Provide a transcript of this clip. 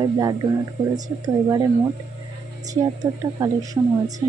Blood donate করেছে। তো এবারে মোট 76টা কালেকশন হয়েছে।